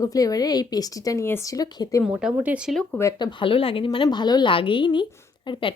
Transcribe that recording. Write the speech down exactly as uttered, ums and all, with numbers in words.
ফ্লেভারের এই পেস্ট্রিটা নিয়ে এসেছিলো, খেতে মোটামুটি ছিল, খুব একটা ভালো লাগেনি, মানে ভালো লাগেই নি। আর।